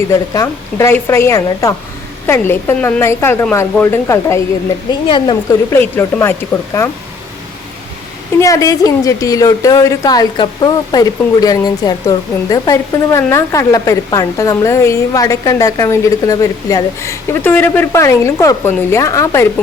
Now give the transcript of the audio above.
ചെയ്തെടുക്കാം. Dry fry ആണ് കേട്ടോ. കണ്ടില്ലേ, ഇപ്പം നന്നായി കളർ മാറി ഗോൾഡൻ കളറായി വരുന്നിട്ടുണ്ട്. ഇനി അത് നമുക്കൊരു പ്ലേറ്റിലോട്ട് മാറ്റി കൊടുക്കാം. ഇനി അതേ ചീനച്ചട്ടിയിലോട്ട് ഒരു 1/4 കപ്പ് പരിപ്പും കൂടിയാണ് ഞാൻ ചേർത്ത് കൊടുക്കുന്നത്. പരിപ്പ് എന്ന് പറഞ്ഞാൽ കടലപ്പരിപ്പാണ് കേട്ടോ. നമ്മൾ ഈ വടയൊക്കെ ഉണ്ടാക്കാൻ വേണ്ടി എടുക്കുന്ന പരിപ്പില്ല, അത് ഇപ്പോൾ തൂരപ്പരിപ്പാണെങ്കിലും കുഴപ്പമൊന്നുമില്ല. ആ പരിപ്പും